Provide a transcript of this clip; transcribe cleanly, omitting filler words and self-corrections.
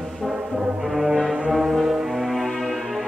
(no speech)